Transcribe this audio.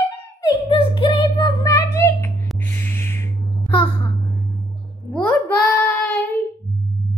Think this grape of magic. Haha. Goodbye.